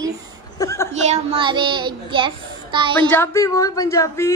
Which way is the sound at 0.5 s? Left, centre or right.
Centre.